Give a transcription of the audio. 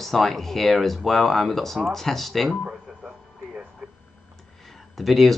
Site here as well, and we've got some testing. The video's